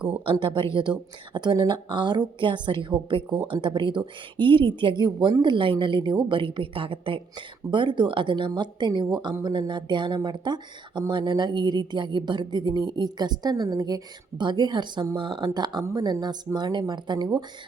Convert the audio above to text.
ಅಂತ ಬರೆಯೋದು, ಅಥವಾ ನನ್ನ ಆರೋಗ್ಯ ಸರಿ ಹೋಗಬೇಕು ಅಂತ ಬರೆಯೋದು. ಈ ರೀತಿಯಾಗಿ ಒಂದು ಲೈನಲ್ಲಿ ನೀವು ಬರೀಬೇಕಾಗತ್ತೆ. ಬರೆದು ಅದನ್ನು ಮತ್ತೆ ನೀವು ಅಮ್ಮನನ್ನು ಧ್ಯಾನ ಮಾಡ್ತಾ, ಅಮ್ಮ ನಾನು ಈ ರೀತಿಯಾಗಿ ಬರೆದಿದ್ದೀನಿ, ಈ ಕಷ್ಟನ ನನಗೆ ಬಗೆಹರಿಸಮ್ಮ ಅಂತ ಅಮ್ಮನನ್ನು ಸ್ಮರಣೆ ಮಾಡ್ತಾ ನೀವು.